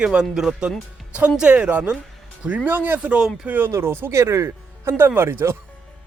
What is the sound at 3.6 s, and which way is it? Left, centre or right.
Speech, right.